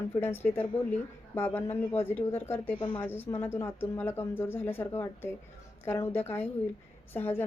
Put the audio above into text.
Confidently तर बोलली बाबांना मी पॉझिटिव्ह तर करते, पण माझ्याच मनातून आतून मला कमजोर झाल्यासारखं वाटतंय, कारण उद्या काय होईल. 6 जण.